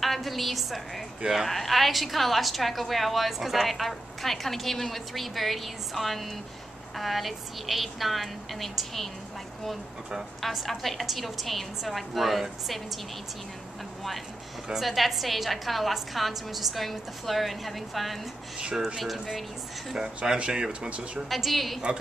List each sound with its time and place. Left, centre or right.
0.0 s a woman's voice: centre
10.4 s a woman's voice: centre
14.7 s a woman's voice: centre
20.2 s speech: right
21.3 s a woman's voice: centre